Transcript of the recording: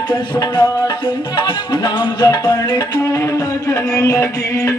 सुना से नाम जपण की लगन लगी।